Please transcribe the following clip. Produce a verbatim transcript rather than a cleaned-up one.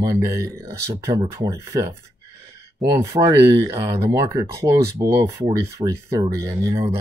Monday, uh, September twenty-fifth. Well, on Friday, uh, the market closed below forty-three thirty, and you know that.